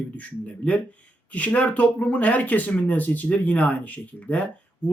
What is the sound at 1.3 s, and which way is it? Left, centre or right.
A man's voice, left.